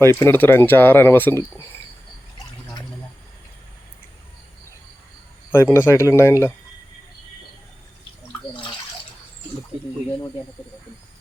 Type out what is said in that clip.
പൈപ്പിന്റെ അടുത്തൊരു 5-6 അനബസ് ഉണ്ട്. പൈപ്പിന്റെ സൈഡിൽ ഉണ്ടായിരുന്നില്ല.